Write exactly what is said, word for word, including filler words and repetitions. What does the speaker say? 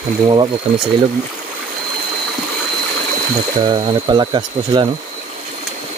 Bumaba po kami sa ilog. Baka nagpalakas po sila, no?